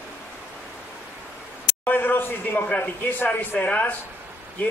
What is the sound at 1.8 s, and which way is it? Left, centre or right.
Speech, left.